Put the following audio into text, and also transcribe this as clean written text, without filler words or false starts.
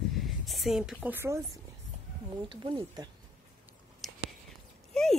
Sempre com florzinhas. Muito bonita. E é